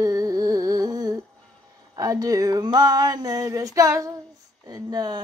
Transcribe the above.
I do. My name is Gus, and.